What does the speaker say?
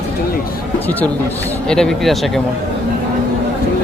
46। এটা বিক্রির আশা কেমন?